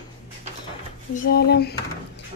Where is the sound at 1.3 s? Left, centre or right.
Left.